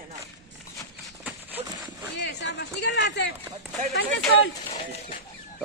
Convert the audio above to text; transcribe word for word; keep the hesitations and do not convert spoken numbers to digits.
ये शाबाश, निकल वहां से। पंचेस खोल।